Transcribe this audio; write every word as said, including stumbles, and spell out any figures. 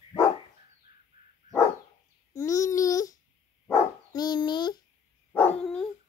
Mimi. Mimi. Mimi.